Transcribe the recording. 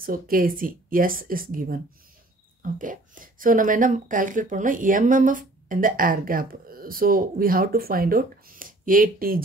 So Kc S is given. Okay, so நம்ம என்ன calculate பண்ணோம்? MMF in the air gap. So we have to find out ATG.